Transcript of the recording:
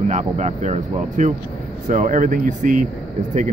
Apple back there as well too. So everything you see is taken.